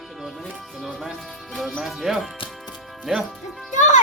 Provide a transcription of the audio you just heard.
กระโดดมานี่กระโดดมา กระโดดมา เร็ว เร็ว